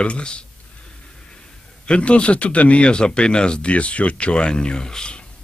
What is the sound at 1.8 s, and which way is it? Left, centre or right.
Speech, left.